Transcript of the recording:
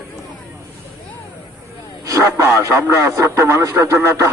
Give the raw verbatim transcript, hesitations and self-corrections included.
সাব্বাস, আমরা ছোট্ট মানুষটার জন্য একটা।